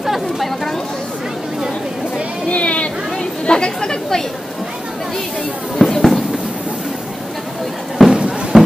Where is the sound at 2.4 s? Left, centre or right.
Left.